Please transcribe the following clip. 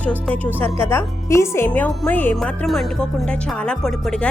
చూస్తే చూసారు కదా, ఈ సేమియా ఉప్మా ఏమాత్రం అంటుకోకుండా చాలా పొడి పొడిగా